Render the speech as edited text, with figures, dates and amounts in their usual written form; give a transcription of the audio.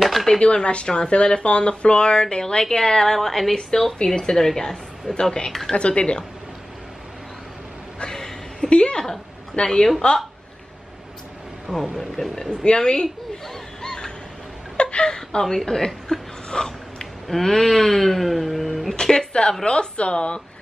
That's what they do in restaurants. They let it fall on the floor, they like it, and they still feed it to their guests. It's okay. That's what they do. Yeah. Not you. Oh. Oh my goodness. Yummy? Oh, me. Okay. Mmm. Que sabroso.